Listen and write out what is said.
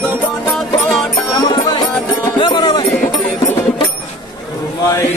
তোমায়।